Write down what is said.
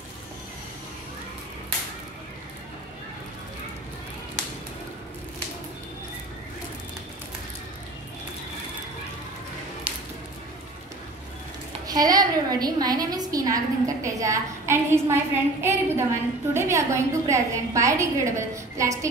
Hello everybody, my name is P. Nagadinkar Teja and he is my friend Eri Budaman. Today we are going to present biodegradable plastic.